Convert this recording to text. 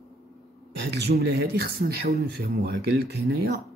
هاد الجملة هادي خصنا نحاولوا نفهموها. قال لك هنايا.